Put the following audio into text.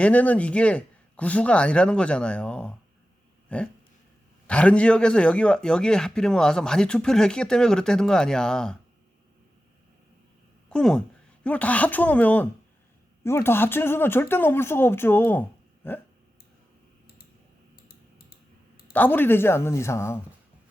얘네는 이게 그 수가 아니라는 거잖아요. 예? 다른 지역에서 여기에 하필이면 와서 많이 투표를 했기 때문에 그렇다는 거 아니야. 그러면 이걸 다 합쳐놓으면 이걸 다 합친 수는 절대 넘을 수가 없죠. 예? 더블이 되지 않는 이상.